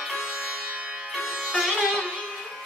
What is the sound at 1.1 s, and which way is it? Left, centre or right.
Music, centre.